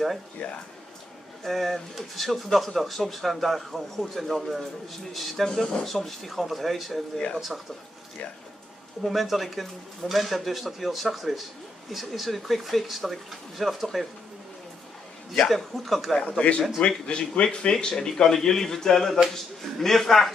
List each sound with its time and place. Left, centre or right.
0.4 s speech: left
1.4 s speech: centre
5.5 s speech: centre
5.9 s speech: centre
9.0 s speech: centre
15.5 s speech: centre
16.2 s speech: left; by 20.3 s centre